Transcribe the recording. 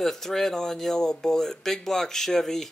The thread on yellow bullet, big block Chevy.